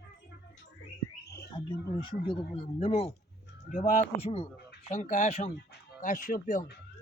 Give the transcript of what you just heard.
আর করে সূর্যকে প্রণাম। নমো জবাকুসুম শঙ্কাশং কাশ্যপ্যং।